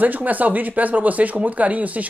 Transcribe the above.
Antes de começar o vídeo, peço para vocês com muito carinho, se